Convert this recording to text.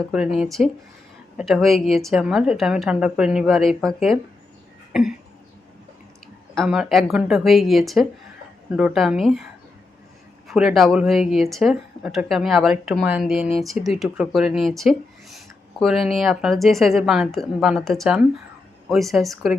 করে নিয়েছি। এটা হয়ে গিয়েছে আমার, এটা আমি ঠান্ডা করে নিব। আর এই ফাঁকে আমার 1 ঘন্টা হয়ে গিয়েছে, ডোটা আমি ফুলে ডাবল হয়ে গিয়েছে। ওটাকে আমি আবার একটু ময়ান দিয়ে নিয়েছি, দুই টুকরো করে নিয়েছি। করে নিয়ে আপনারা যে সাইজের বানাতে চান ওই সাইজ করে।